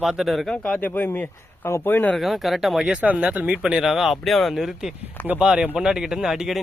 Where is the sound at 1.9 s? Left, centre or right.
Left.